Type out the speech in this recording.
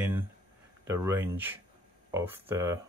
In the range of the